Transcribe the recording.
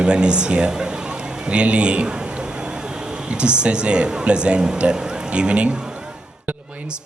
Everyone is here. Really, it is such a pleasant evening. Mines.